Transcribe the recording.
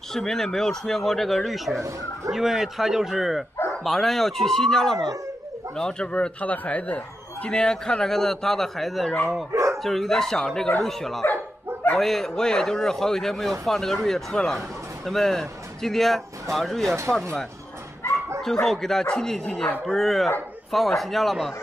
视频里没有出现过这个瑞雪，因为他就是马上要去新家了嘛。然后这不是他的孩子，今天看着看着他的孩子，然后就是有点想这个瑞雪了。我也就是好几天没有放这个瑞雪出来了。咱们今天把瑞雪放出来，最后给他亲近亲近，不是发往新家了吗？